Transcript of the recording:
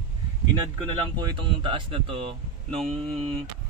Inad ko na lang po itong taas na to nung